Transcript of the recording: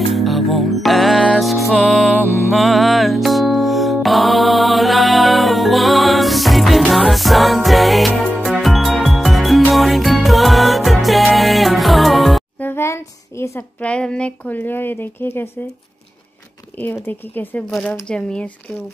I won't ask for much. All I want is sleeping on a Sunday. The morning can put the day on hold. तो friends ये surprise हमने खोल लिया और ये देखिए कैसे बर्फ़ जमी है इसके ऊपर।